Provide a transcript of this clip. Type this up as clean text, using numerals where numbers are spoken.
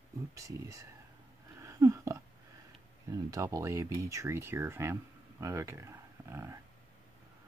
Oopsies. Getting a double AB treat here, fam. Okay.